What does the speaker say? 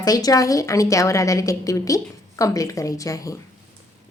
वाचायचे आहे आणि त्यावर आधारित ॲक्टिव्हिटी कंप्लीट करायची आहे.